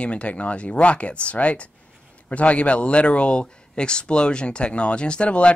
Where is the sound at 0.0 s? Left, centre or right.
Left.